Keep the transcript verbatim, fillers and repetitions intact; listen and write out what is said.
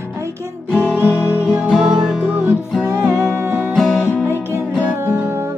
I can be your good friend. I can love.